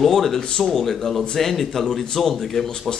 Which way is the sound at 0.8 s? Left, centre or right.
Centre.